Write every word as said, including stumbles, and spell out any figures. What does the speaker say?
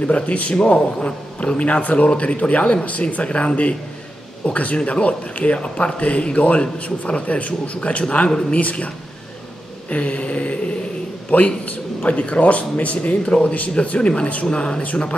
Equilibratissimo, con una predominanza loro territoriale, ma senza grandi occasioni da gol, perché a parte i gol su, su, su calcio d'angolo, in mischia, eh, poi un paio di cross messi dentro, di situazioni, ma nessuna, nessuna